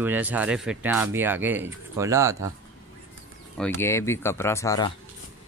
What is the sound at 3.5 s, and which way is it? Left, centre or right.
Speech, centre.